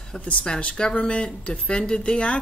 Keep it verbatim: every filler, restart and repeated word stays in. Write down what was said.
Of the Spanish government defended the